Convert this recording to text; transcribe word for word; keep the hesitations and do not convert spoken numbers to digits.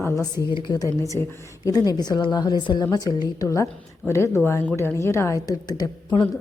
അള്ളാഹ് സ്വീകരിക്കുക തന്നെ ചെയ്യും. ഇത് നബി സല്ലല്ലാഹു അലൈഹി വസല്ലമ ചൊല്ലിയിട്ടുള്ള ഒരു ദുആയും കൂടിയാണ്. ഈ ഒരു ആയത്ത് എടുത്തിട്ട് എപ്പോഴും.